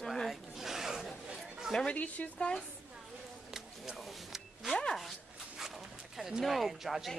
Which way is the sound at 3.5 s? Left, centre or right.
Centre.